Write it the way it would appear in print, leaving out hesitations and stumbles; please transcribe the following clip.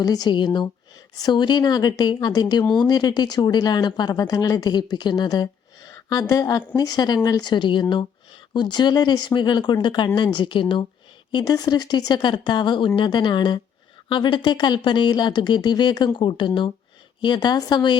ചെയ്യുന്നു. സൂര്യനാകട്ടെ അതിന്റെ മൂന്നിരട്ടി ചൂടിലാണ് പർവ്വതങ്ങളെ ദഹിപ്പിക്കുന്നത്. അത് അഗ്നിശരങ്ങൾ ചൊരിയുന്നു, ഉജ്ജ്വല രശ്മികൾ കൊണ്ട് കണ്ണഞ്ചിക്കുന്നു. ഇത് സൃഷ്ടിച്ച കർത്താവ് ഉന്നതനാണ്. അവിടുത്തെ കൽപ്പനയിൽ അത് ഗതിവേഗം കൂട്ടുന്നു. യഥാസമയം.